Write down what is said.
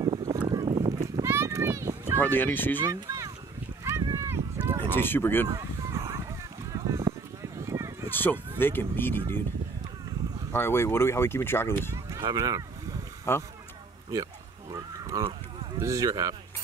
Hardly any seasoning. It tastes super good. It's so thick and meaty, dude. All right, wait, how are we keeping track of this? Half and half. Huh? Yeah. I don't know. This is your half.